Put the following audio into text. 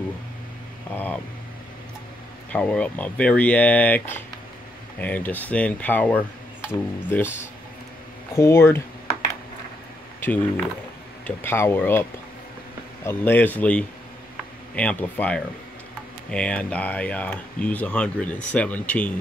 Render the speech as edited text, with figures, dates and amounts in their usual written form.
power up my Variac and to send power through this cord to power up a Leslie amplifier. And I use 117